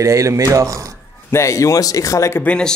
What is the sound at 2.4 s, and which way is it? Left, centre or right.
Speech, centre.